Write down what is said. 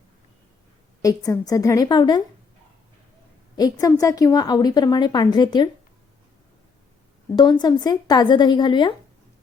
1 चमचा धणे पावडर, 1 चमचा किंवा आवडीप्रमाणे पांढरे तीळ, 2 चमचे ताजं दही घालूया.